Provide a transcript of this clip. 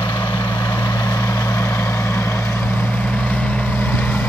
(no speech)